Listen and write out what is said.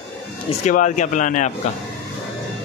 इसके बाद क्या प्लान है आपका?